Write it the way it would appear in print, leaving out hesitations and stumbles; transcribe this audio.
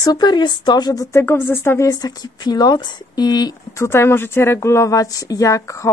Super jest to, że do tego w zestawie jest taki pilot i tutaj możecie regulować,